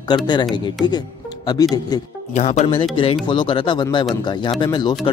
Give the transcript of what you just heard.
करते रहेंगे, ठीक है। अभी देखिए यहाँ पर मैंने ट्रेंड फॉलो करा था 1 बाय 1 का, यहाँ पे मैं लॉस कर।